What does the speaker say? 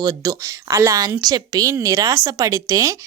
వద్దు. అలా అని చెప్పి నిరాశ పడితే.